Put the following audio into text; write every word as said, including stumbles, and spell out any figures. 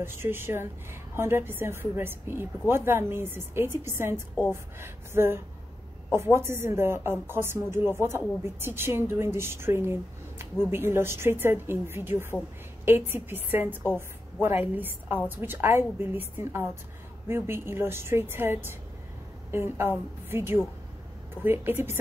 Illustration, one hundred percent full recipe ebook. What that means is eighty percent of the of what is in the um, course module, of what I will be teaching during this training, will be illustrated in video form. eighty percent of what I list out, which I will be listing out, will be illustrated in um, video. Okay, eighty percent.